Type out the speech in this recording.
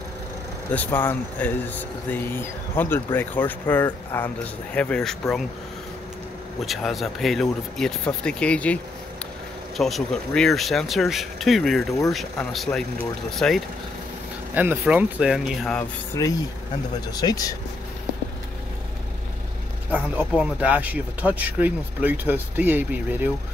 This van is the 100 brake horsepower and is the heavier sprung, which has a payload of 850 kg. It's also got rear sensors, two rear doors and a sliding door to the side. In the front then you have three individual seats. And up on the dash you have a touch screen with Bluetooth, DAB radio.